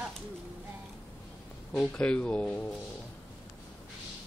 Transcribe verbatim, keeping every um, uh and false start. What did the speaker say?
唔靚。 O K 喎。